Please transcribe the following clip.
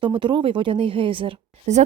100-метровий водяний гейзер. За